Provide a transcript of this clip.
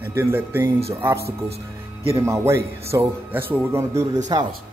And didn't let things or obstacles get in my way. So that's what we're going to do to this house.